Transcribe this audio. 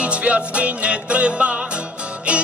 Nič viac mi netreba.